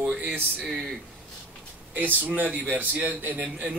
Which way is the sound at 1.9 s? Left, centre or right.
Right.